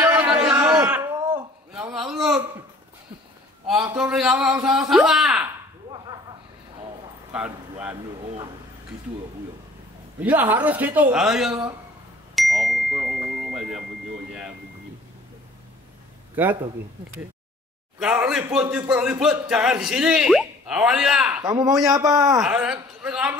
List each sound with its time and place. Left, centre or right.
0.0 s a sound: centre
3.8 s speech: centre
7.3 s speech: centre
8.2 s a man's voice: right
10.2 s speech: centre
12.4 s bicycle bell: centre
13.5 s tuning fork: centre
16.4 s speech: centre
17.9 s speech: centre
21.4 s speech: centre
22.4 s speech: centre